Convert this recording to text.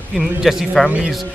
इन जैसी फैमिलीज़।